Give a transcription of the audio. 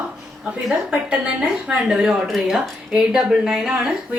അപ്പൊ ഇത് പെട്ടെന്ന് തന്നെ വേണ്ടവർ ഓർഡർ ചെയ്യുക. 899 ആണ്.